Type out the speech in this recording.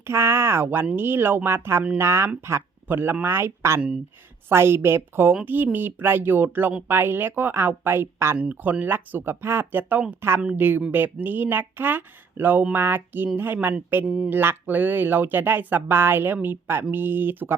ค่ะ วันนี้เรามาทำน้ำผักผลไม้ปั่น ใส่แบบของที่มีประโยชน์ลงไปแล้วก็เอาไปปั่น คนรักสุขภาพจะต้องทำดื่มแบบนี้นะคะ เรามากินให้มันเป็นหลักเลย เราจะได้สบายแล้วมีสุข